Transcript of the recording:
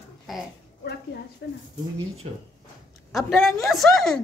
হ্যাঁ। ওরা কি আসবে না? তুমি নিয়েছো? আপনারা নিয়েছেন?